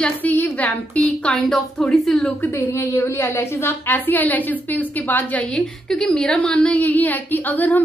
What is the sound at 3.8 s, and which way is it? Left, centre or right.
A woman's voice, left.